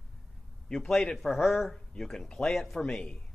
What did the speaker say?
You played it for her, you can play it for me.